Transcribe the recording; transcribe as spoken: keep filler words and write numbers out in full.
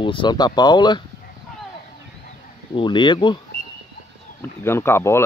O Santa Paula. O Nego. Ligando com a bola.